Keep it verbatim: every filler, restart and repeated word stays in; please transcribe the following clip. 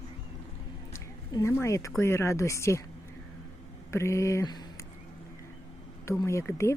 Немає такої радості при тому, як дивишся.